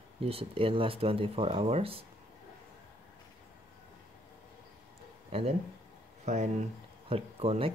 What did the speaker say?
Use it in last 24 hours, and then find Hik-Connect.